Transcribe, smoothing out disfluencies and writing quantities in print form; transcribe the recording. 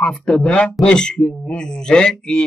Haftada 5 gün yüz yüze.